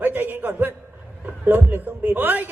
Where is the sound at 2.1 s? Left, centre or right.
Right.